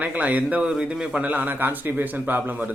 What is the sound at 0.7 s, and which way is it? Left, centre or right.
A man's voice, centre.